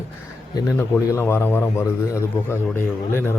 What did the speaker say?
என்னென்ன கோழிகள்லாம் வாரம் வாரம் வருது, அது போக அதோடைய விலை.